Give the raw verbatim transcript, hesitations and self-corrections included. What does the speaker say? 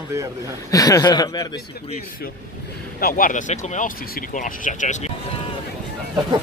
Verde. Sarà verde sicurissimo. No, guarda, se è come Austin si riconosce, cioè, cioè.